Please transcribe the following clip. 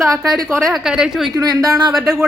കുറേ ആൾക്കാരെ ചോദിക്കണു എന്താണ് അവരുടെ കൂടെ.